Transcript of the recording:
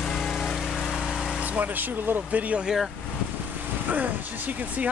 Just wanted to shoot a little video here, just so you can see